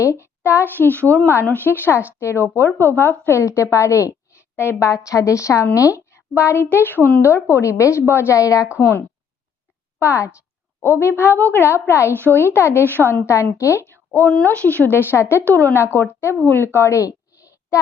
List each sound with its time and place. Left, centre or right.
0.0 s a woman's voice: left
7.2 s speech: left
8.4 s a woman's voice: left
10.0 s a woman's voice: left
13.3 s a woman's voice: left
17.1 s a sound: left